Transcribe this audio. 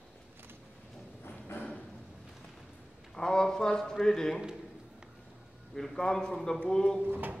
Our first reading will come from the book